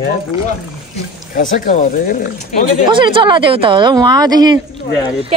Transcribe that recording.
कसरी चलादियो त वहाँदेखि?